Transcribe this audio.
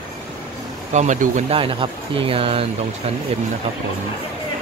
ก็มาดูกันได้นะครับที่งานตรงชั้น M นะครับผม